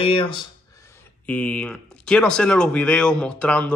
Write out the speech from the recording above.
Ellas. Y quiero hacerle los videos mostrando.